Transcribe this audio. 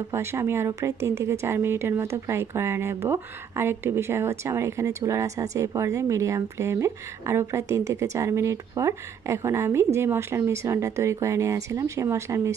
পাশে আমি আরও প্রায় 3 থেকে 4 মিনিটের মতো ফ্রাই করে নেব। আরেকটি বিষয় হচ্ছে আমার এখানে চুলার আঁচ আছে এই পর্যায়ে মিডিয়াম ফ্লেমে। আরও প্রায় 3 থেকে 4 মিনিট পর এখন আমি যে মশলার মিশ্রণটা তৈরি করে নিয়েছিলাম সেই মশলার